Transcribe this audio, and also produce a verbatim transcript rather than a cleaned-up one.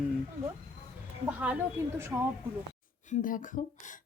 ভালো কিন্তু সবগুলো। দেখো।